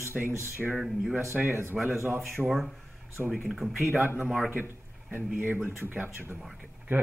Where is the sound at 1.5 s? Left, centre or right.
Right.